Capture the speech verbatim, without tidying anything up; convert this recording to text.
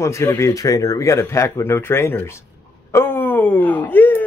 One's gonna be a trainer. We got a pack with no trainers. Oh, yeah.